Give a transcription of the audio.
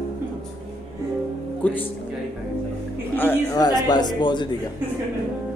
कुछ बस बस बहुत ठीक है।